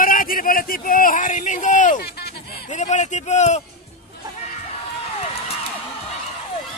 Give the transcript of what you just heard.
Orang tidak boleh tipu hari Minggu. Tidak boleh tipu.